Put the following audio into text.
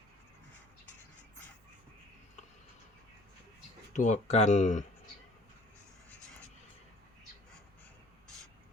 ตัวกัน